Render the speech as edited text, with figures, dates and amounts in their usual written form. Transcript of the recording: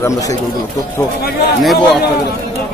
আমরা সেই গরুগুলোর তথ্য নেব আপনাদের।